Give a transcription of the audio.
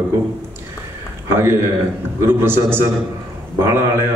ಹಾಗೆ ಗುರುಪ್ರಸಾದ್ ಸರ್ ಬಹಳ ಹಳೆಯ.